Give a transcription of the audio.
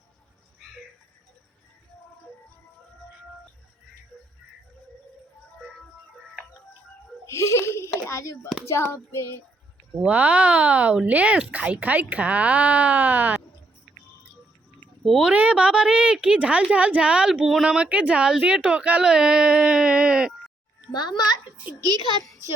আজ মজা হবে। ওয়াও, লেস খাই খাই খাই। ওরে বাবা রে, কি ঝাল ঝাল ঝাল! বোন আমাকে ঝাল দিয়ে ঠকালো এ। মামা, কি খাচ্ছ?